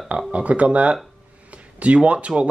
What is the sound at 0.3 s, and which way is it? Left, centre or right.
Speech, right.